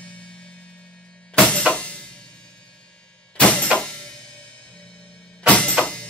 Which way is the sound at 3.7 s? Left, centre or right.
Left.